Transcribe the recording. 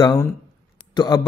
Down. तो अब।